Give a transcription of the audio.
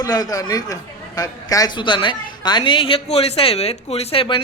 आणि हा, काय सुद्धा नाही. आणि हे कोळी साहेब आहेत, कोळी साहेबांनी.